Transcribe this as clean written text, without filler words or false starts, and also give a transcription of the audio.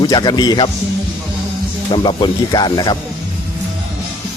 รู้จักกันดีครับ สำหรับคนพิการนะครับ